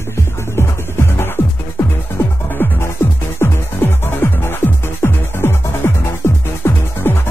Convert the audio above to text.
(no speech)